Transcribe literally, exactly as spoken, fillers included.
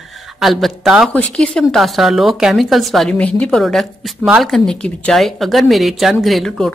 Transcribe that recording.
अलबत्ता खुश्की से मुतासरा लोग केमिकल्स वाली मेहंदी प्रोडक्ट इस्तेमाल करने की बजाय अगर मेरे चंद घरेलू।